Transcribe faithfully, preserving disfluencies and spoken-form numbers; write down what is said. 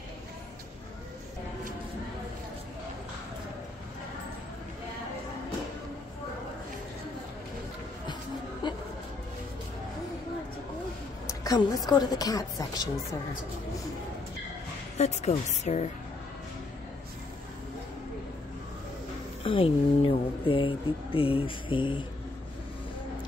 Come, let's go to the cat section, sir. Let's go, sir. I know, baby beefy.